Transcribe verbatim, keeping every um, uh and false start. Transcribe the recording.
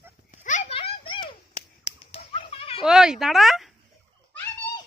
ওই দাঁড়া।